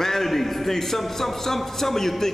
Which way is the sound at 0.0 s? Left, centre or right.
Centre.